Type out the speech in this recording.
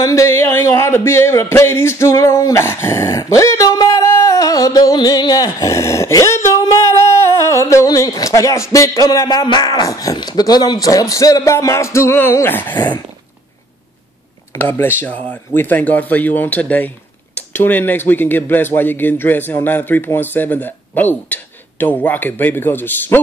One day I ain't gonna have to be able to pay these student loans. But it don't matter, don't it? It don't matter, don't it? I got spit coming out my mouth because I'm so upset about my student loan. God bless your heart. We thank God for you on today. Tune in next week and get blessed while you're getting dressed on 93.7 The Boat. Don't rock it, baby, because it's smooth.